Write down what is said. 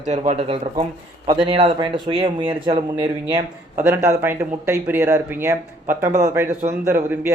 வேறுபாடுகள் இருக்கும். 17வது பாயிண்ட் சுய முயற்சியால் முன்னேறுவீங்க. 18வது பாயிண்ட் முட்டை பிரியராக இருப்பீங்க. 19வது பாயிண்ட் சுதந்திர விரும்பியாக.